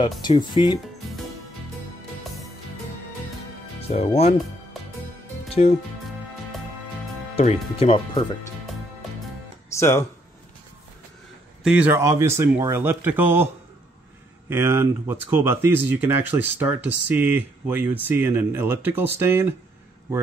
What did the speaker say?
About 2 feet. So 1, 2, 3. It came out perfect. So these are obviously more elliptical. And what's cool about these is you can actually start to see what you would see in an elliptical stain, where